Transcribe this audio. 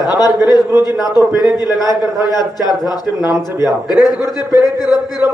हमार गणेश गुरुजी नातो पेनेती लगाय करता या चार राष्ट्र नाम छ भिया। गणेश गुरुजी पेनेती रमती रमत।